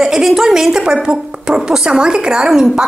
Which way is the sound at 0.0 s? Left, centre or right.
Centre.